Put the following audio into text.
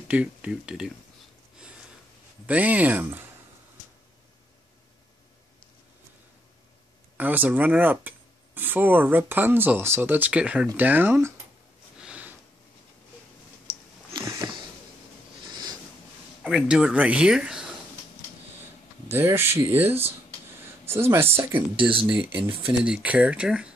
Do, do, do, do. Bam! I was the runner-up for Rapunzel, so let's get her down. I'm going to do it right here. There she is. So this is my second Disney Infinity character.